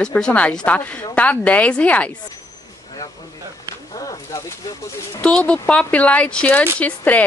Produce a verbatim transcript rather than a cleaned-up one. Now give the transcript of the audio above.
Personagens, tá? Tá dez reais. Tubo Pop Light anti-estresse.